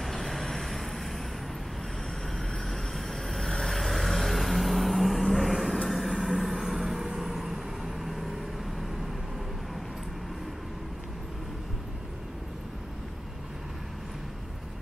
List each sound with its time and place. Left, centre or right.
0.0 s vehicle: centre
2.3 s vehicle: centre